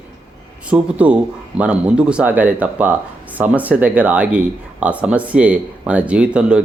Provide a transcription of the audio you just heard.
చూపుతూ మనం ముందుకు సాగాలి తప్ప సమస్య దగ్గర ఆగి ఆ సమస్యే మన జీవితంలో.